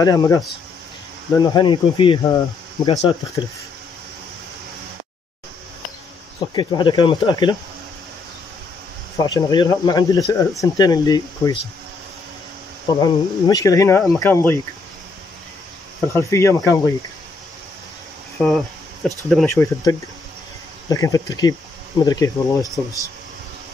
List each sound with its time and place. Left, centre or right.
0.0 s speech: centre
6.5 s speech: centre
9.2 s speech: centre
13.0 s speech: centre
16.1 s speech: centre
18.4 s speech: centre
19.4 s speech: centre